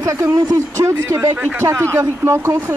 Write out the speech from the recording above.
La communauté kurde du Québec est catégoriquement contre.